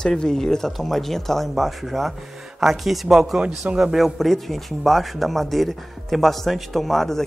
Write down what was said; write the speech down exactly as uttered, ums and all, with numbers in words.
Cervejeira, tá tomadinha, tá lá embaixo já. Aqui esse balcão é de São Gabriel Preto, gente, embaixo da madeira tem bastante tomadas aqui.